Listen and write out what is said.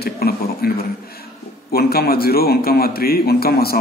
Check பண்ண போகிறோம். இங்கே பாருங்க, 1, 0, 1, 3, 1,